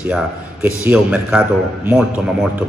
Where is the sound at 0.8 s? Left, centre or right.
Centre.